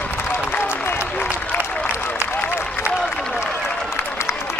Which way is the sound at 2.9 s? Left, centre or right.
Centre.